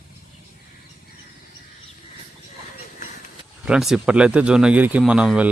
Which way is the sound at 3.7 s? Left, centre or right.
Centre.